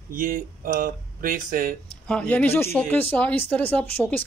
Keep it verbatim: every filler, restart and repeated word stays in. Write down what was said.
ये प्रेस है। हाँ, यानी जो शोकेस, इस तरह से आप शोकेस।